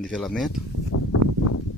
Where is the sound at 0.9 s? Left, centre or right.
Left.